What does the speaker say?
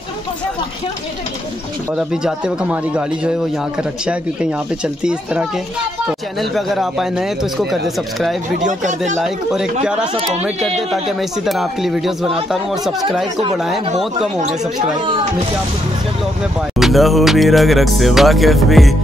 और अभी जाते वक्त हमारी गाड़ी जो है वो यहाँ का रक्षा है, क्योंकि यहाँ पे चलती है इस तरह के। तो चैनल पे अगर आप आए नए तो इसको कर दे सब्सक्राइब, वीडियो कर दे लाइक और एक प्यारा सा कमेंट कर दे, ताकि मैं इसी तरह आपके लिए वीडियोस बनाता रहूँ। और सब्सक्राइब को बढ़ाएं, बहुत कम हो गए सब्सक्राइब। मिलते हैं आपको दूसरे ब्लॉग में, बाय। लहू भी रग रग से वाकिफ भी।